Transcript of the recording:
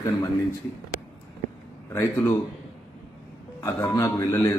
మన్నించి రైతులు ఆ ధర్నాకు వెళ్ళలేదు.